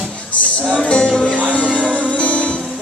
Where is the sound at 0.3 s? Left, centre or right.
Left.